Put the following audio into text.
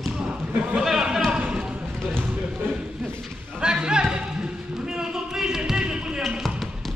Ближе, ближе к нему.